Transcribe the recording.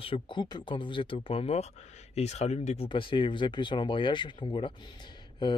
Se coupe quand vous êtes au point mort et il se rallume dès que vous appuyez sur l'embrayage. Donc voilà.